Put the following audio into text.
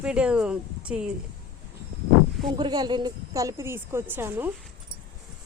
కుంకుడుకాయలు రెండు కలిపి తీసుకొచ్చాను.